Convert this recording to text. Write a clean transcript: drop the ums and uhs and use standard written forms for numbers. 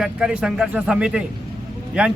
शेतकरी संघर्ष समिती. यांच्या.